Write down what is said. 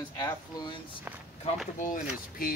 Affluence, comfortable in his peace.